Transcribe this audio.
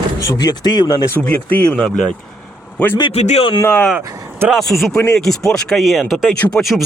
Суб'єктивна, не суб'єктивна, блядь. Возьми, піди он на трасу, зупини якийсь Porsche Cayenne, то той чупа-чуп.